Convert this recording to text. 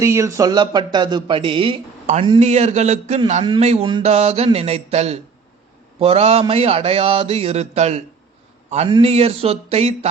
சொல்லப்பட்டதுபடி அந்நியர்களுக்கு நன்மை உண்டாக நினைத்தல், பொறாமை அடையாது இருத்தல், அந்நியர் சொத்தை.